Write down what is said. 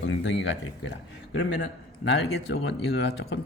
엉덩이가 될 거라. 그러면은 날개 쪽은 이거가 조금.